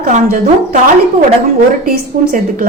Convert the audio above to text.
காஞ்சதும் தாளிப்பு வடகம் 1 டீஸ்பூன் சேர்த்துக்கலாம்.